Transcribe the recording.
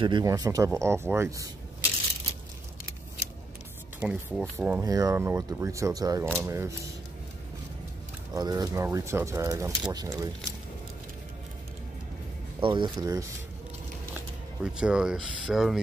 Sure these weren't some type of off-whites. 24 for them here. I don't know what the retail tag on them is. Oh, there is no retail tag, unfortunately. Oh, yes it is. Retail is 70.